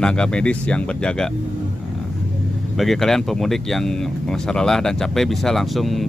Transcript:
Tenaga medis yang berjaga. Bagi kalian pemudik yang merasa lelah dan capek bisa langsung